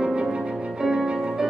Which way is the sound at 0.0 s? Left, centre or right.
Right.